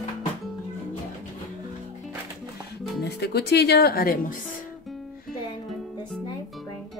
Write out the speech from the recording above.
Con este cuchillo haremos. Then with this knife, we're going to